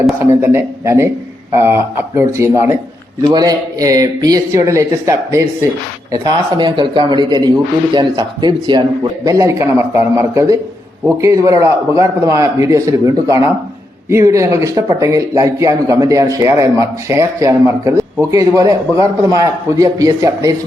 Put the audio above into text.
സമയം തന്നെ ഞാൻ അപ്ലോഡ് ചെയ്യുന്നതാണ്. ഇതുപോലെ PSCയുടെ ലേറ്റസ്റ്റ് അപ്ഡേറ്റ്സ് യഥാസമയം കേൾക്കാൻ വേണ്ടിയിട്ട് എന്റെ YouTube channel subscribe ചെയ്യാനും ബെല്ലൈക്കൺ അമർത്താനും മറക്കരുത്. ഓക്കെ, ഇതുപോലുള്ള ഉപകാരപ്രദമായ വീഡിയോസിൽ വീണ്ടും കാണാം. ഈ വീഡിയോ നിങ്ങൾക്ക് ഇഷ്ടപ്പെട്ടെങ്കിൽ ലൈക്ക് ചെയ്യാനും കമന്റ് ചെയ്യാനും ഷെയർ ചെയ്യാനും മറക്കരുത്. ഓക്കെ, ഇതുപോലെ ഉപകാരപ്രദമായ പുതിയ PSC updates.